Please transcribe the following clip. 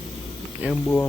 Yan buwan.